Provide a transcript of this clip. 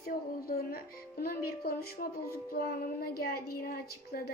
Olduğunu, bunun bir konuşma bozukluğu anlamına geldiğini açıkladı.